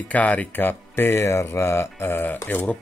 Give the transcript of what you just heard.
Carica per Euro.